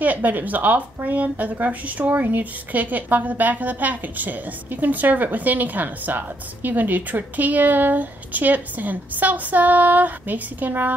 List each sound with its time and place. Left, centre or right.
0.0 s speech: right